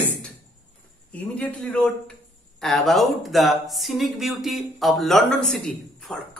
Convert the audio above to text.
Immediately wrote about the scenic beauty of London city for